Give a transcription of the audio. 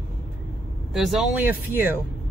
There's only a few.